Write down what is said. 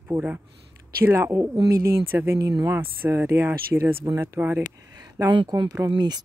Pură, ci la o umilință veninoasă, rea și răzbunătoare, la un compromis.